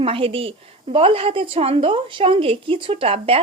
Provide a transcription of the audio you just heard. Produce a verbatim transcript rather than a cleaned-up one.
মাহেদী। বল হাতে ছন্দ, সঙ্গে কিছুটা ব্যাট।